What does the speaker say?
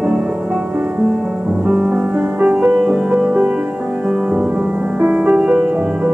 (no speech)